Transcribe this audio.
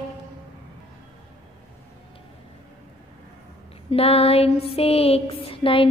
9 6 9.